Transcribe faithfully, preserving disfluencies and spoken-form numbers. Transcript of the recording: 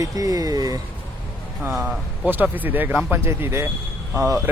ರೀತಿ post office ಇದೆ, ಗ್ರಾಮ ಪಂಚಾಯತಿ ಇದೆ.